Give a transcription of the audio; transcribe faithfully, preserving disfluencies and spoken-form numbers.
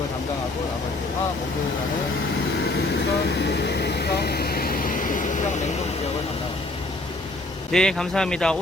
담당하고 나머지 화, 목요일 날은 춘천, 충청, 수평, 냉동 지역을 담당합니다. 네, 감사합니다.